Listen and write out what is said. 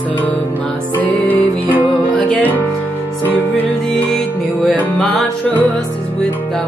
Of my Savior. Again, Spirit, lead me where my trust is without.